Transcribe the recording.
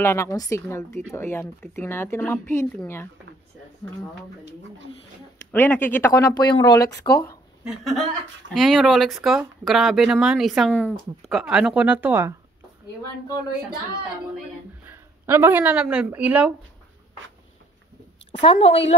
Wala na akong signal dito. Ayan, titingnan natin ang mga painting niya. Wow, galing. Ayan, nakikita ko na po yung Rolex ko. Ayan yung Rolex ko. Grabe naman. Isang, ano ko na to ah. Iwan ko, Loida. Isang kita mo na yan. Ano bang hinanap na ilaw? Saan mo ang ilaw?